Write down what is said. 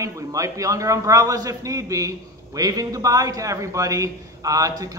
We might be under umbrellas if need be, waving goodbye to everybody to